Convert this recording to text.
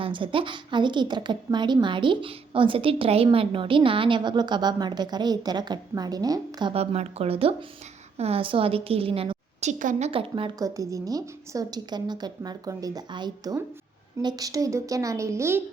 ಅನಿಸುತ್ತೆ. ಅದಕ್ಕೆ ಈ ಥರ ಕಟ್ ಮಾಡಿ ಮಾಡಿ ಒಂದು ಸತಿ ಟ್ರೈ ಮಾಡಿ ನೋಡಿ. ನಾನು ಯಾವಾಗಲೂ ಕಬಾಬ್ ಮಾಡಬೇಕಾದ್ರೆ ಈ ಥರ ಕಟ್ ಮಾಡಿನೇ ಕಬಾಬ್ ಮಾಡ್ಕೊಳ್ಳೋದು. ಸೊ ಅದಕ್ಕೆ ಇಲ್ಲಿ ನಾನು ಚಿಕನ್ನ ಕಟ್ ಮಾಡ್ಕೋತಿದ್ದೀನಿ. ಸೊ ಚಿಕನ್ನ ಕಟ್ ಮಾಡ್ಕೊಂಡಿದ್ದು ಆಯಿತು. ನೆಕ್ಸ್ಟು ಇದಕ್ಕೆ ನಾನಿಲ್ಲಿ.